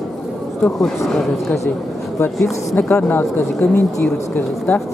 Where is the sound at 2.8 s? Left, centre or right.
Left.